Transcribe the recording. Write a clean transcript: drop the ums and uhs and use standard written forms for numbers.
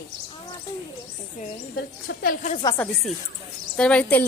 তোর সব তেল খরচ বাঁচা দিছি, তোর বাড়ি তেল।